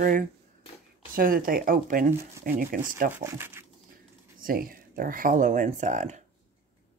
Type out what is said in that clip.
Through so that they open and you can stuff them. See, they're hollow inside.